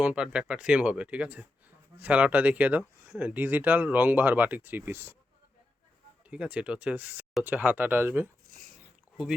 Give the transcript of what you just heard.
Front part back part same হবে, ঠিক আছে। স্যালোয়ারটা দেখিয়ে দাও। হ্যাঁ, ডিজিটাল রংবাহার batik three piece, ঠিক আছে। এটা হচ্ছে হাতাটা আসবে, খুবই।